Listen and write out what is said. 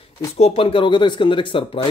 इसको ओपन करोगे तो इसके अंदर एक सरप्राइज।